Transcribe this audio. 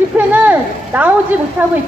집회는 나오지 못하고.